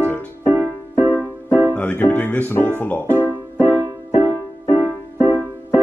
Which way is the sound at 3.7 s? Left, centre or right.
Right.